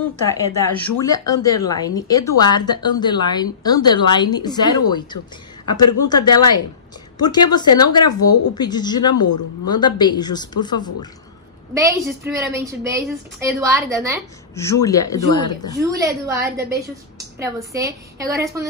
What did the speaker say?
É da Júlia underline Eduarda underline underline 08. A pergunta dela é: por que você não gravou o pedido de namoro? Manda beijos, por favor. Beijos, primeiramente beijos. Eduarda, né? Júlia Eduarda. Júlia Eduarda, beijos pra você. E agora respondendo